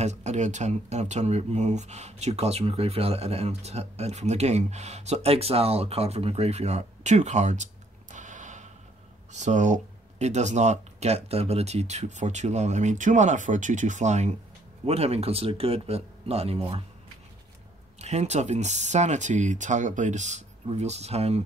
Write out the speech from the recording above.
Has at the end of turn, remove 2 cards from your graveyard at the end of from the game. So exile a card from your graveyard, 2 cards. So it does not get the ability for too long. I mean, 2 mana for a 2/2 flying would have been considered good, but not anymore. Hint of Insanity. Target player reveals his hand.